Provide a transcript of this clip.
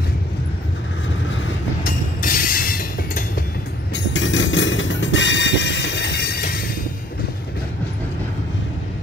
(no speech)